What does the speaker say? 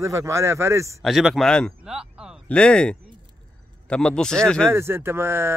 نستضيفك معانا يا فارس. اجيبك معانا. لا. ليه؟ طب ما تبصش ليه كده. إيه يا فارس انت ما.